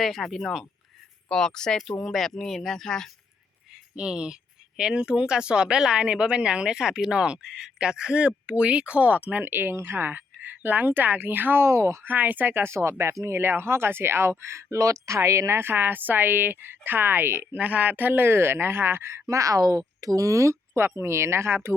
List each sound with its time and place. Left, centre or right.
0.0 s speech: centre
1.3 s speech: centre
1.8 s speech: centre
3.9 s speech: centre
9.4 s speech: right
11.6 s speech: right
12.0 s speech: right
12.6 s speech: right
15.6 s speech: right
17.5 s speech: right
20.1 s speech: right